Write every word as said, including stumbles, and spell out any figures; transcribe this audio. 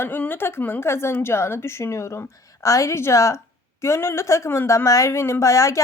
Ünlü takımın kazanacağını düşünüyorum. Ayrıca gönüllü takımında Merve'nin bayağı.